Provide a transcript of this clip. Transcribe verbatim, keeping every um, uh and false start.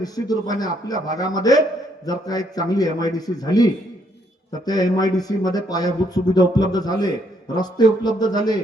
निश्चित रूपाने आपल्या भागामध्ये जर का एक चांगली M I D C झाली तर त्या M I D C मध्ये पायाभूत सुविधा उपलब्ध झाले, रस्ते उपलब्ध झाले.